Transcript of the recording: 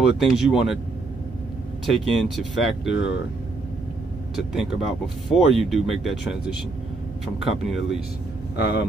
Of things you want to take into factor or to think about before you do make that transition from company to lease.